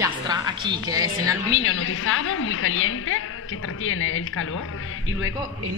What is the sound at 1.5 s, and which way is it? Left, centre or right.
A woman's voice, left.